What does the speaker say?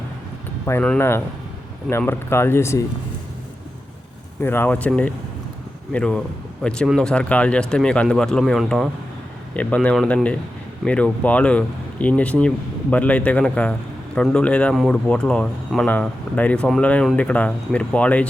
పైన ఉన్న నెంబర్కి కాల్ చేసి మీరు రావచ్చండి. మీరు వచ్చే ముందు ఒకసారి కాల్ చేస్తే మీకు అందుబాటులో మేము ఉంటాం, ఇబ్బంది ఏమి ఉండదండి. మీరు పాలు ఈనేసిన బర్రెలు అయితే కనుక 2 లేదా 3 పూటలు మన డైరీ ఫామ్లోనే ఉండి ఇక్కడ మీరు పాలు.